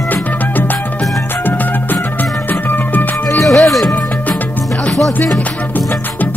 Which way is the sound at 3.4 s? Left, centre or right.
Centre.